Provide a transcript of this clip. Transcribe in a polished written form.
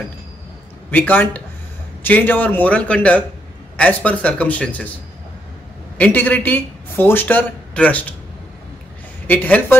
We can't change our moral conduct as per circumstances. Integrity foster trust. It helps.